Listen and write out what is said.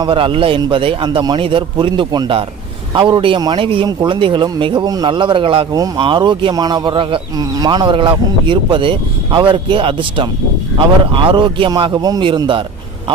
அல்ல என்பதை அந்த மனிதர் புரிந்து கொண்டார். அவருடைய மனைவியும் குழந்தைகளும் மிகவும் நல்லவர்களாகவும் ஆரோக்கியமானவர்களாகவும் இருப்பது அவருக்கு அதிர்ஷ்டம். அவர் ஆரோக்கியமாகவும் இருந்தார்.